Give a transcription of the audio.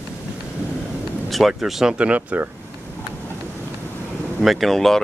It's like there's something up there making a lot